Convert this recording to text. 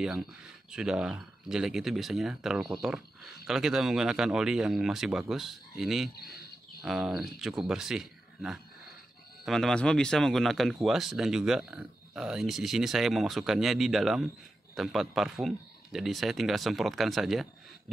Yang sudah jelek itu biasanya terlalu kotor. Kalau kita menggunakan oli yang masih bagus, ini cukup bersih. Nah, teman-teman semua bisa menggunakan kuas dan juga ini di sini saya memasukkannya di dalam tempat parfum. Jadi saya tinggal semprotkan saja.